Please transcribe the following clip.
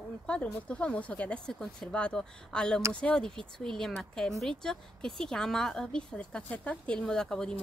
Un quadro molto famoso che adesso è conservato al Museo di Fitzwilliam a Cambridge, che si chiama Vista del Castel Sant'Elmo da Capodimonte.